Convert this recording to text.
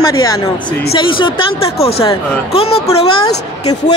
Mariano, se hizo tantas cosas. ¿Cómo probás que fue